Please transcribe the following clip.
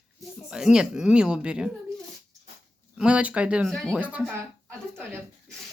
Нет, Милу бери. Милочка, йди в Все, Ника, гості. пока. А ты в туалет.